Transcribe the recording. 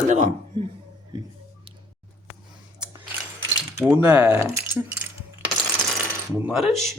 Devam. Bu ne? Bunlar iş.